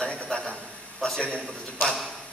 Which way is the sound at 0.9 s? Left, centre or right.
Centre.